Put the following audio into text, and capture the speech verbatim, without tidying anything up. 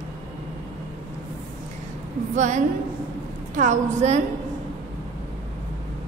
One thousand.